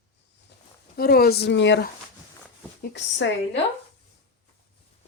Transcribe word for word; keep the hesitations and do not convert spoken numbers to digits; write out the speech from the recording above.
Розмір X L.